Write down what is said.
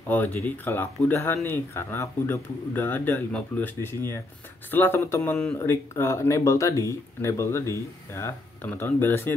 Oh, jadi kalau aku udahan nih karena aku udah ada 50 USDC nya. Setelah teman-teman enable tadi ya, teman-teman balance-nya.